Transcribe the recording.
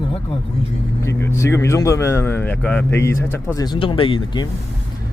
할까 고민 중이긴 해. 그러니까 지금 이 정도면은 약간 배기 살짝 터진 순정 배기 느낌?